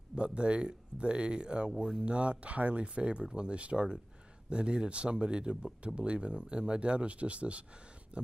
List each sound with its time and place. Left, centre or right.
0.1 s speech: right